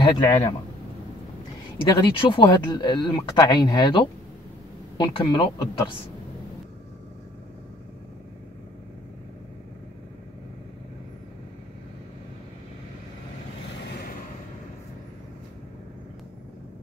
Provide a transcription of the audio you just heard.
هاد العلامة. إذا غادي تشوفوا هاد المقطعين هادو ونكملوا الدرس.